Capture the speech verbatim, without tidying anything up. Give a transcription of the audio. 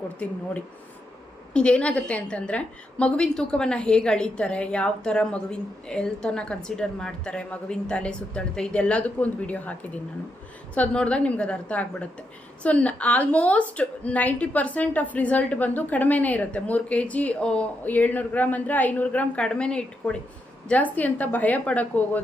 ಕೊಡ್ತೀನಿ ನೋಡಿ. ಇದೇನಾಗುತ್ತೆ ಅಂತಂದರೆ, ಮಗುವಿನ ತೂಕವನ್ನು ಹೇಗೆ ಅಳೀತಾರೆ, ಯಾವ ಥರ ಮಗುವಿನ ಹೆಲ್ತನ್ನು ಕನ್ಸಿಡರ್ ಮಾಡ್ತಾರೆ, ಮಗುವಿನ ತಲೆ ಸುತ್ತಳತೆ, ಇದೆಲ್ಲದಕ್ಕೂ ಒಂದು ವಿಡಿಯೋ ಹಾಕಿದ್ದೀನಿ ನಾನು. ಸೊ ಅದು ನೋಡಿದಾಗ ನಿಮ್ಗೆ ಅದು ಅರ್ಥ ಆಗ್ಬಿಡುತ್ತೆ. So almost ninety percent of result ಬಂದು ಕಡಿಮೆನೇ ಇರುತ್ತೆ. ಮೂರು ಕೆ ಜಿ ಏಳ್ನೂರು ಗ್ರಾಮ್ ಅಂದರೆ ಐನೂರು ಗ್ರಾಮ್ ಕಡಿಮೆನೇ ಇಟ್ಕೊಳ್ಳಿ, ಜಾಸ್ತಿ ಅಂತ ಭಯ ಪಡೋಕ್ಕೆ ಹೋಗೋದು.